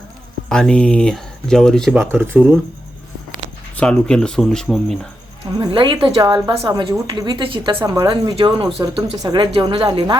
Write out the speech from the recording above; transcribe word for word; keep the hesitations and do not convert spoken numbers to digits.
आणि ज्वारीची भाकर चुरून चालू केलं सोनूश मम्मीनं. म्हणलं इथं जेवायला बसा, म्हणजे उठली बी तशी इथं सांभाळून मी जेवण उसर तुमचे सगळ्यात जेवण झाले ना.